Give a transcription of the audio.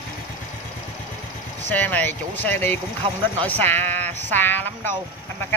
Xe này chủ xe đi cũng không đến nỗi xa xa lắm đâu.